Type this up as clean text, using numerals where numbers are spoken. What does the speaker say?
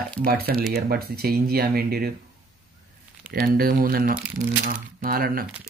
Buds ഉണ്ടല്ലോ, ear buds change ചെയ്യാൻ വേണ്ടി ഒരു 2 3 എണ്ണം, 4 എണ്ണം.